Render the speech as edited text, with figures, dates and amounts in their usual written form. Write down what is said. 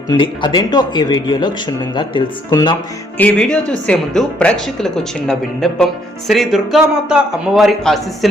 అదేంటో ఈ వీడియోలో క్షుణ్ణంగా తెలుసుకుందాం. ఈ వీడియో చూసే ముందు ప్రేక్షకులకు చిన్న విన్నపం. శ్రీ దుర్గామాత అమ్మవారి ఆశీస్సులు.